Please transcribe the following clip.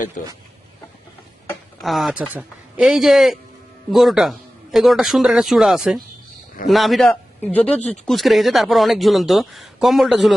তো। আচ্ছা আচ্ছা, এই যে গরুটা, এই গরুটা সুন্দর একটা চূড়া আছে, নাভিটা যদিও কুচকে রেখেছে, তারপর অনেক ঝুলন্ত, কম্বলটা ঝুলন্ত।